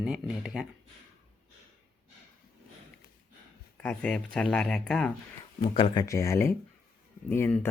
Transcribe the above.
నీట్గా కాసేపు చల్లారాక ముక్కలు కట్ చేయాలి. ఎంత.